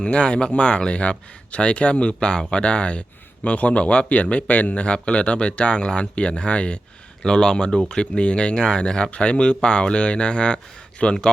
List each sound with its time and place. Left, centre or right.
0.0 s speech: left